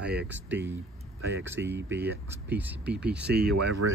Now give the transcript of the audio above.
AXD, AXE, BX, PC, BPC or whatever it